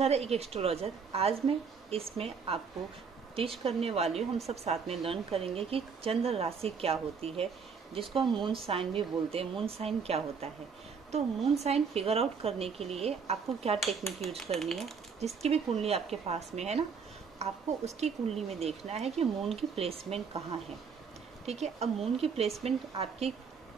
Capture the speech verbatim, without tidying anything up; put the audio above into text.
एक एस्ट्रोलॉजर। आज मैं इसमें आपको टीच करने वाली हूँ, हम सब साथ में लर्न करेंगे कि चंद्र राशि क्या होती है, जिसको हम मून साइन भी बोलते हैं। मून साइन क्या होता है? तो moon sign figure out करने के लिए आपको क्या टेक्निक यूज करनी है, जिसकी भी कुंडली आपके पास में है ना, आपको उसकी कुंडली में देखना है कि मून की प्लेसमेंट कहाँ है। ठीक है, अब मून की प्लेसमेंट आपकी।